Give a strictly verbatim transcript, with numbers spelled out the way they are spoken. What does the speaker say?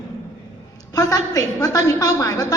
เพราะต้าติดว่าต้ามีเป้าหมายว่าต้า